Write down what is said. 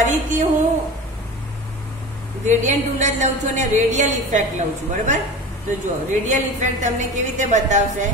ફરીથી હું gradient tool જ લઉં છું અને રેડિયલ ઇફેક્ટ લઉં છું, બરાબર? તો જો, રેડિયલ ઇફેક્ટ તમને કેવી રીતે બતાવશે?